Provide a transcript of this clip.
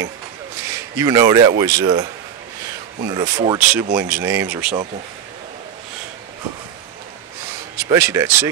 Even though that was one of the Ford siblings' names or something. Especially that